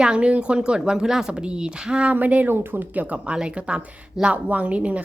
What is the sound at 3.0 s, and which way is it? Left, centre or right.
A woman's voice, right.